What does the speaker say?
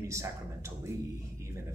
Sacramentally, even if